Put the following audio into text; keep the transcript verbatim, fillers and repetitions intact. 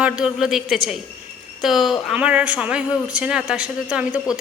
ঘর দুয়ারগুলো দেখতে চাই। তো আমার আর সময় হয়ে উঠছে না, তার সাথে তো আমি তো।